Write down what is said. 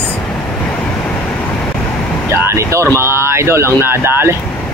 Janitor mga idol ang nadali.